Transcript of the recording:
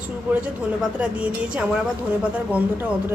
শুরু করেছে, ধনে পাতাটা দিয়ে দিয়েছি। আমার আবার ধনে পাতার গন্ধটা অতটা।